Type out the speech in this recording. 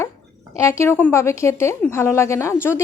একই রকমভাবে খেতে ভালো লাগে না। যদি